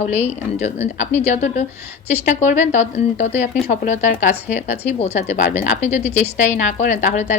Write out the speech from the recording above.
তাহলেই আপনি যতটুকু চেষ্টা করবেন ততই আপনি সফলতার কাছাকাছি পৌঁছাতে পারবেন। আপনি যদি চেষ্টাই না করেন তাহলে তার।